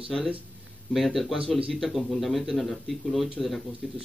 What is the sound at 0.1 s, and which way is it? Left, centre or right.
Speech, centre.